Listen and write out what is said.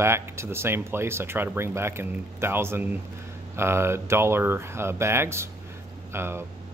Back to the same place. I try to bring back in $1,000 bags.